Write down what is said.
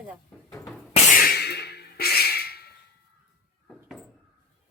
যাও।